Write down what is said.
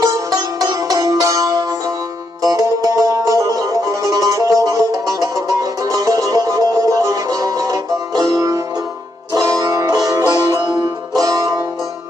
(no speech)